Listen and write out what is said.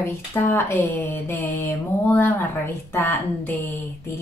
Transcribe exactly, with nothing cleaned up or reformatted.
Revista eh, de moda, una revista de estilo.